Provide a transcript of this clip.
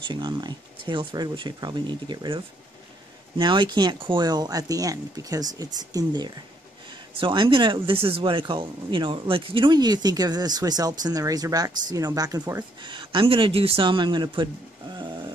On my tail thread, which I probably need to get rid of. Now I can't coil at the end because it's in there. So I'm gonna, this is what I call, you know, like, you know when you think of the Swiss Alps and the Razorbacks, you know, back and forth. I'm gonna do some, I'm gonna put